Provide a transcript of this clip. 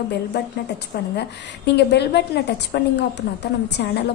Bell பட்டனை touch பண்ணுங்கள். நீங்கள் பெல் பட்டனை டச் பண்ணிங்க அப்படின்னா தான் நம்ம சேனலில்.